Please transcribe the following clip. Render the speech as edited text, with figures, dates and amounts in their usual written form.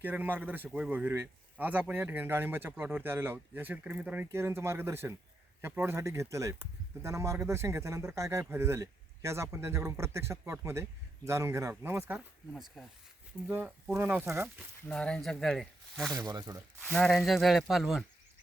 केरन मार्गदर्शक वैभव हिरवे. आज आपण या ठिकाणी डाळिंबाच्या प्लॉटवरती आलेलो आहोत. या शेतकरी मित्रांनी केरनचं मार्गदर्शन ह्या प्लॉटसाठी घेतलेलं आहे, तर त्यांना मार्गदर्शन घेतल्यानंतर काय काय फायदे झाले हे आज आपण त्यांच्याकडून प्रत्यक्षात प्लॉटमध्ये जाणून घेणार आहोत. नमस्कार. नमस्कार. तुमचं पूर्ण नाव सांगा. नारायण जगदाळे. मोठ्याने बोला थोडं. नारायण जगदाळे, पालवण.